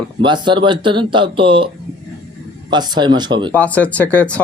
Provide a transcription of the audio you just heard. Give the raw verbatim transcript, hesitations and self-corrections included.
বাচ্চার বয়স ধরেন তাও তো পাঁচ ছয় মাস হবে। পাঁচের থেকে।